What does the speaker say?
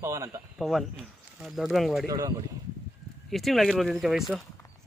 ಪವನ್ ಅಂತ. ಪವನ್, ದೊಡ್ಡಗಂಗವಾಡಿ. ದೊಡ್ಡಗಂಗೋಡಿ. ಎಷ್ಟು ತಿಂಗಳಾಗಿರ್ಬೋದು ಇದಕ್ಕೆ ವಯಸ್ಸು?